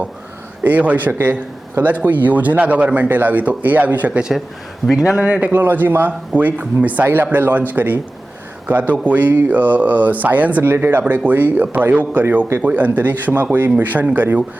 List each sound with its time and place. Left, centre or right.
0.6 s a man's voice: right
4.9 s speech: centre
5.5 s speech: right
9.0 s a man's voice: right
10.6 s speech: right
11.0 s a man's voice: right